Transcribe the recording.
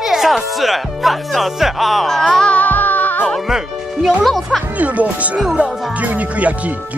上市，上市啊！好冷。牛肉串，牛肉串，牛肉串，牛肉焼き。